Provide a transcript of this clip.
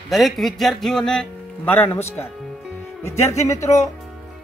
દરેક વિદ્યાર્થીઓને મારા નમસ્કાર. વિદ્યાર્થી મિત્રો.